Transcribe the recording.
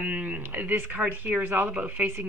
This card here is all about facing